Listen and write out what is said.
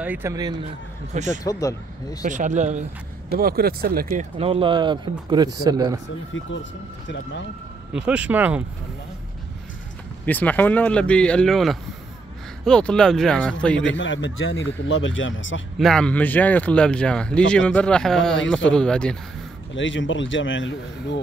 اي تمرين نخش؟ انت تفضل. نخش على نبغى كرة سلة. كيف؟ أنا والله بحب كرة السلة أنا. في كورة سلة تلعب معهم؟ نخش معهم. بيسمحوا لنا ولا بيقلعونا؟ هذول طلاب الجامعة طيبين. الملعب مجاني لطلاب الجامعة صح؟ نعم، مجاني لطلاب الجامعة، اللي يجي من برا نطرد بعدين. اللي يجي من برا الجامعة يعني له.